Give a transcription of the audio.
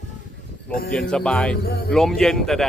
ลมเย็นสบาย ลมเย็นแต่แดด